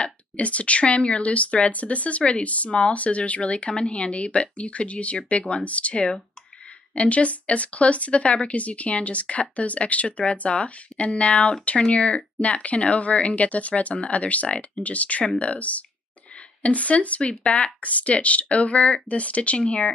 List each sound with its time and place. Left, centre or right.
0.0 s speech: left